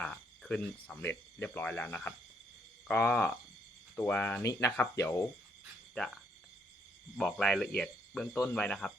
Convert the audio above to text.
ขึ้นสำเร็จเรียบร้อยแล้วนะครับ ก็ ตัวนี้นะครับ เดี๋ยว จะ บอกรายละเอียดเบื้องต้นไว้นะครับ